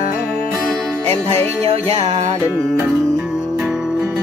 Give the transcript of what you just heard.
Em thấy nhớ gia đình mình.